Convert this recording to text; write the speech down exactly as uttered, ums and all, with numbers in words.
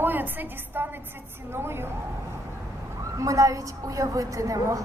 Це дістанеться ціною, ми навіть уявити не могли.